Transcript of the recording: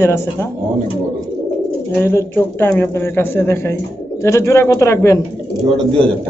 আছে না? অনেক বড়। এই চোখটা আমি আপনাদের কাছে দেখাই। এটা জোড়া কত রাখবেন? জোড়াটা 2000 টাকা।